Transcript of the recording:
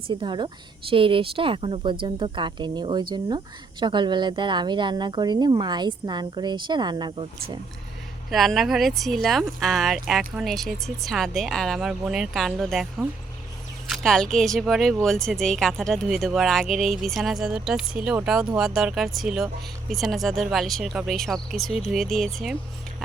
ধরো সেই রেশটা এখনও পর্যন্ত কাটেনি, ওই জন্য সকালবেলাতে আর আমি রান্না করিনি, মাই স্নান করে এসে রান্না করছে। রান্নাঘরে ছিলাম আর এখন এসেছি ছাদে। আর আমার বোনের কাণ্ড দেখো, কালকে এসে পরে বলছে যে এই কাঁথাটা ধুয়ে দেবো। আর আগের এই বিছানা চাদরটা ছিল, ওটাও ধোয়ার দরকার ছিল। বিছানা চাদর, বালিশের কাপড়, এই সব কিছুই ধুয়ে দিয়েছে।